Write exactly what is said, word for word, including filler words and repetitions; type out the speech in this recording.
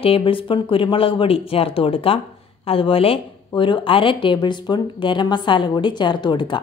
Table spoon കുരുമുളക് പൊടി ചേർത്ത് കൊടുക്കാം. അതുപോലെ ഒരു അര ടേബിൾ സ്പൂൺ ഗരം മസാല കൂടി ചേർത്ത് കൊടുക്കാം.